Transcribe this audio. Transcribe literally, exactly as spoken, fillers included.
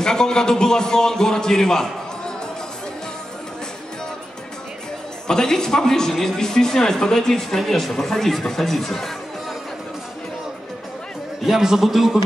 В каком году был основан город Ереван? Подойдите поближе, не, не стесняйтесь, подойдите, конечно, подходите, подходите. Я бы за бутылку.